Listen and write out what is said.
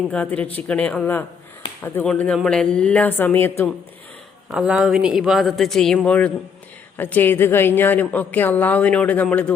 കാത്ത് രക്ഷിക്കണേ അള്ളാഹ്. അതുകൊണ്ട് നമ്മളെല്ലാ സമയത്തും അള്ളാഹുവിന് ഇബാദത്ത് ചെയ്യുമ്പോഴും ചെയ്തു കഴിഞ്ഞാലും ഒക്കെ അള്ളാഹുവിനോട് നമ്മൾ.